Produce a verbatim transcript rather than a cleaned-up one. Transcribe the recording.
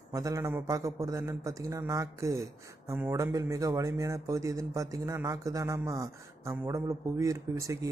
முதல்ல நம்ம பார்க்க போகிறது என்னன்னு பார்த்தீங்கன்னா நாக்கு. நம்ம உடம்பில் மிக வலிமையான பகுதி எதுன்னு பார்த்தீங்கன்னா நாக்கு தான். நம்ம நம்ம உடம்புல புவியீர்ப்பு விசைக்கு.